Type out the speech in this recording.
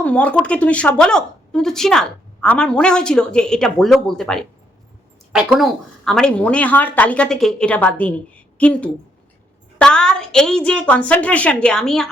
মরকটকে তুমি সব বলো, তুমি তো ছিনাল। আমার মনে হয়েছিল যে এটা বললেও বলতে পারে। এখনও আমার এই মনে হওয়ার তালিকা থেকে এটা বাদ দিইনি, কিন্তু তার এই যে কনসেন্ট্রেশন যে আমি